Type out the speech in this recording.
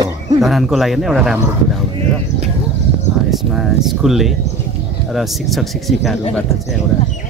धरानको लागि नै एउटा राम्रो कुरा हो भनेर यसमा स्कुलले र शिक्षक शिक्षिकाहरूबाट चाहिँ एउटा।